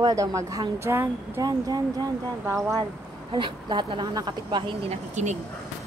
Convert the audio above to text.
Bawal daw maghang dyan. Dyan, dyan, dyan, dyan. Bawal. Hala, lahat na lang ng kapitbahay hindi nakikinig.